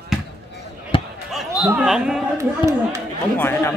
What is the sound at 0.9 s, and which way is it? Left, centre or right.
Basketball bounce, left.